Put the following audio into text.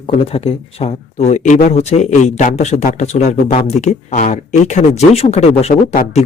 করলে থাকে 7। তো এইবার হচ্ছে এই ডান পাশের দাগটা চলে আসবে বাম দিকে, আর এইখানে যেই সংখ্যাটাই বসাবো তার দ্বিগুণ।